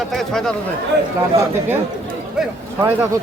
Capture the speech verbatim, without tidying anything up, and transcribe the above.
থেকে ছয় দাঁত আছে। চার দাঁত থেকে ছয় দাঁত।